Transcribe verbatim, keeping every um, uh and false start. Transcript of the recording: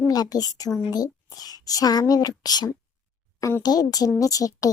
లభిస్తుంది. శామి వృక్షం అంటే జమ్మి చెట్టు.